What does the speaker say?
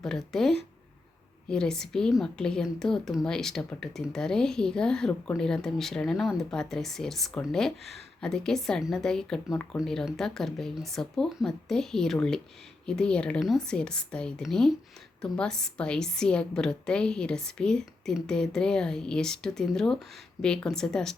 ಬರುತ್ತೆ ಈ ರೆಸಿಪಿ. ಮಕ್ಕಳಿಗಂತೂ ತುಂಬ ಇಷ್ಟಪಟ್ಟು ತಿಂತಾರೆ. ಈಗ ರುಬ್ಕೊಂಡಿರೋಂಥ ಮಿಶ್ರಣನ ಒಂದು ಪಾತ್ರೆಗೆ ಸೇರಿಸ್ಕೊಂಡೆ. ಅದಕ್ಕೆ ಸಣ್ಣದಾಗಿ ಕಟ್ ಮಾಡ್ಕೊಂಡಿರೋಂಥ ಕರಿಬೇವಿನ ಸೊಪ್ಪು ಮತ್ತು ಈರುಳ್ಳಿ ಇದು ಎರಡನ್ನೂ ಸೇರಿಸ್ತಾ ಇದ್ದೀನಿ. ತುಂಬ ಸ್ಪೈಸಿಯಾಗಿ ಬರುತ್ತೆ ಈ ರೆಸಿಪಿ. ತಿಂತಾಯಿದ್ದರೆ ಎಷ್ಟು ತಿಂದರೂ ಬೇಕು ಅನಿಸುತ್ತೆ ಅಷ್ಟು.